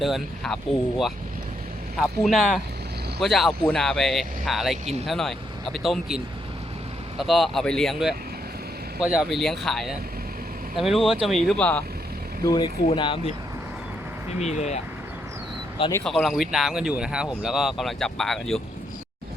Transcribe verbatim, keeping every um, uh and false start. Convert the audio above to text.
เดินหาปูว่ะ หาปูนา ก็จะเอาปูนาไปหาอะไรกินซะหน่อย เอาไปต้มกิน แล้วก็เอาไปเลี้ยงด้วย ก็จะเอาไปเลี้ยงขายนะ แต่ไม่รู้ว่าจะมีหรือเปล่า ดูในคูน้ำดิ ไม่มีเลยอ่ะ ตอนนี้เขากำลังวิทน้ำกันอยู่นะฮะผม แล้วก็กำลังจับปลากันอยู่